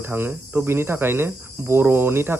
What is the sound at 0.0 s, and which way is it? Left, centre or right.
Speech, right.